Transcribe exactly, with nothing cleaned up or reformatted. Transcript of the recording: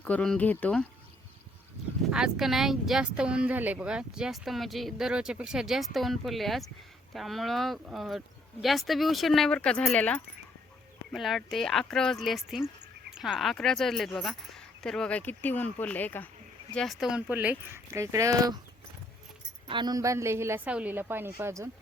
करून घेतो. आज का नाही जास्त ऊन झाले बघा, जास्त म्हणजे दररोजच्यापेक्षा जास्त ऊन पडले आज. त्यामुळं अं, जास्त बी उशीर नाही बरं का झालेला. मला वाटते अकरा वाजले असतील. हां, अकराच वाजलेत बघा. तर बघा किती ऊन पडलं आहे का, जास्त ऊन पडलं आहे. तर इकडं आणून बांधले हिला सावलीला पाणी पाजून.